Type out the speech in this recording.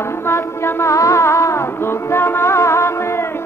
Μάτια να το κάνανε.